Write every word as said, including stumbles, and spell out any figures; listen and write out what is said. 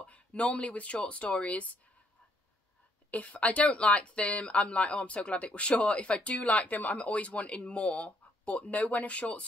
Normally with short stories, if I don't like them, I'm like, oh, I'm so glad it was short. If I do like them, I'm always wanting more. But know when a short